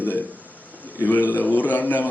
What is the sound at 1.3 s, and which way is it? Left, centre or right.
Speech, left.